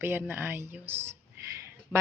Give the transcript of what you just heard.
Pa yan naayos.